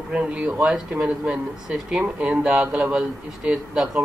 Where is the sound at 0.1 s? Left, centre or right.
Centre.